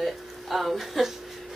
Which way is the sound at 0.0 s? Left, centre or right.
Centre.